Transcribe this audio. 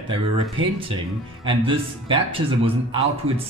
They were repenting, and this baptism was an outward